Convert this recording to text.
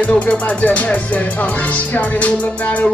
녹음할 때 헤드셋. 시간이 흘러 나를.